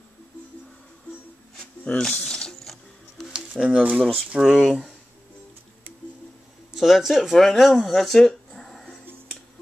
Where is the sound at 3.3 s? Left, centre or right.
Centre.